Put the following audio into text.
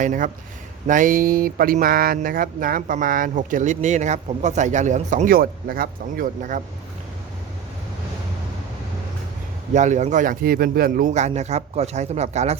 นะครับ ในปริมาณนะครับน้ำประมาณ 6-7 ลิตรนี้นะครับ ผมก็ใส่ยาเหลือง 2 หยดนะครับ 2 หยดนะครับ ยาเหลืองก็อย่างที่เพื่อนๆรู้กันนะครับ ก็ใช้สำหรับการรัก